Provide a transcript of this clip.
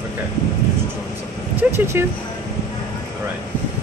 Okay, just drawn something. Choo choo choo. All right.